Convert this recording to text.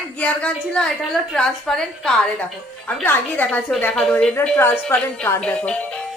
Gear গান ছিল, এটা হলো ট্রান্সপারেন্ট কার। দেখো, আমি তো আগেই দেখাচ্ছি, ও দেখা দেবো। এটা ট্রান্সপারেন্ট কার, দেখো।